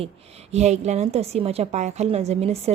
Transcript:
हे ऐकल्यानंतर सीमाच्या पायाखालनं जमीनच.